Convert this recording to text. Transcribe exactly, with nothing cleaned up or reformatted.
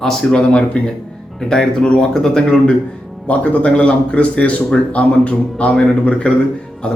ஆசீர்வாதமாக இருப்பீங்க. எட்டாயிரத்தி நூறு வாக்குத்தத்தங்கள் உண்டு. வாக்குத்தத்தங்கள் எல்லாம் கிறிஸ்து இயேசுக்குள் ஆமென்றும் ஆமென் என்றும் இருக்கிறது. அதை.